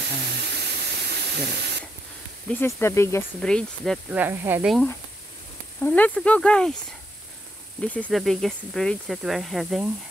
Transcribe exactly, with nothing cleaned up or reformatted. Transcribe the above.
Uh, this is the biggest bridge that we are heading. Let's go, guys. This is the biggest bridge that we are heading.